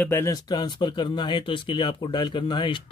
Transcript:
Balance transfer करना है तो इसके लिए आपको डायल करना है।